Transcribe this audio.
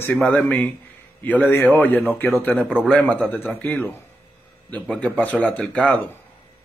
Encima de mí. Y yo le dije, oye, no quiero tener problemas, estate tranquilo. Después que pasó el altercado.